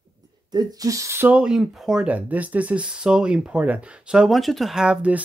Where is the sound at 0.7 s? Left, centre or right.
Right.